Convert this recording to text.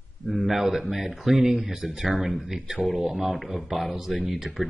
Now that Mad Cleaning has determined the total amount of bottles they need to produce.